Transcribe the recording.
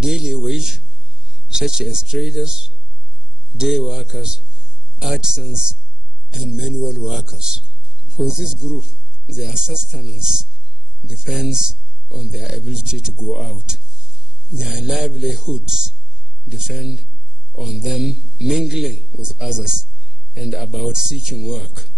Daily wage, such as traders, day workers, artisans, and manual workers. For this group, their sustenance depends on their ability to go out. Their livelihoods depend on them mingling with others and about seeking work.